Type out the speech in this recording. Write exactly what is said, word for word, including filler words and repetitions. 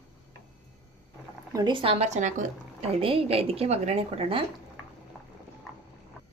ನೋಡಿ, ಸಾಂಬಾರು ಚೆನ್ನಾಗಿ ಕುದೀತಾ ಇದೆ. ಈಗ ಇದಕ್ಕೆ ಒಗ್ಗರಣೆ ಕೊಡೋಣ.